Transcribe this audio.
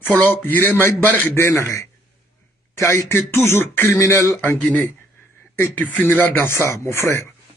Fɔlɔ yire ma i bariki dɛnnaxɛ. Tu as été toujours criminel en Guinée et tu finiras dans ça, mon frère.